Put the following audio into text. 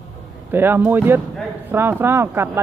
ទះមួយទៀតស្រាលស្រាលកាត់ដាច់។